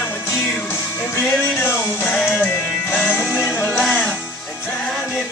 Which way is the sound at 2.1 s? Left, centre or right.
Centre.